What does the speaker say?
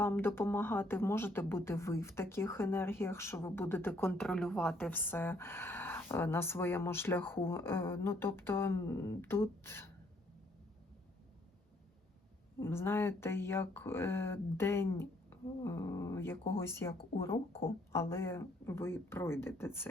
Вам допомагати, можете бути ви в таких енергіях, що ви будете контролювати все на своєму шляху. Ну, тобто тут, знаєте, як день якогось як уроку, але ви пройдете це.